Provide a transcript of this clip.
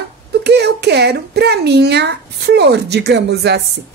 do que eu quero para minha flor, digamos assim.